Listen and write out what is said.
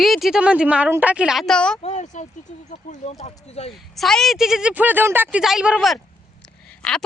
ती तिथं म्हणते मारून टाकील आता हो. साई, तिचे तिचे फुलं देऊन टाकते, जाईल बरोबर. आपण.